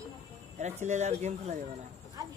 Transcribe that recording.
এরা চিল্লালে আর গেম খেলা যাবে না।